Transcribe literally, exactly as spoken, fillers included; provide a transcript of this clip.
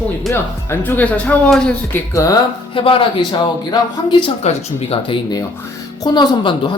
이고요. 안쪽에서 샤워하실 수 있게끔 해바라기 샤워기랑 환기창까지 준비가 돼 있네요. 코너 선반도.